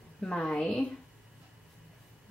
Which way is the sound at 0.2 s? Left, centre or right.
Centre.